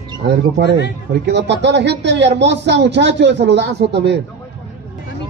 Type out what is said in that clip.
A ver, compadre. Por ahí quedó para toda la gente de Villahermosa, muchachos, el saludazo también.